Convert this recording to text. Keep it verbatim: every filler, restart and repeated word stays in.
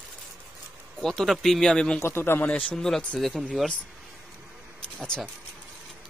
কতটা প্রিমিয়াম এবং কতটা মানে সুন্দর লাগছে দেখুন ভিউয়ার্স। আচ্ছা।